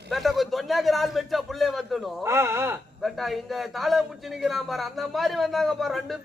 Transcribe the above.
பெட்டா கொஞ்சம் தொன்னாக்கிற ஆள் வச்சா புள்ளைய வத்தணும். பெட்டா இந்த தாளம் முச்சி நிக்கிறான் பாரு, அந்த மாதிரி வந்தாங்க பாரு ரெண்டு.